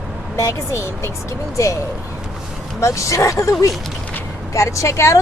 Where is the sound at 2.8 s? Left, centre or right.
Left.